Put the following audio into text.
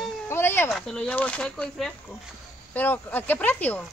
¿Cómo lo lleva? Se lo llevo seco y fresco. ¿Pero a qué precio?